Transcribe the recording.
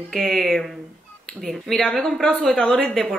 Que bien. Mira, me he comprado sujetadores.